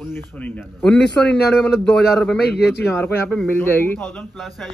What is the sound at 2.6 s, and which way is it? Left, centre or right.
Speech, left.